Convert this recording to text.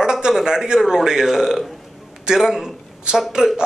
படத்தில் நடிகர்களுடைய திறன் சற்று.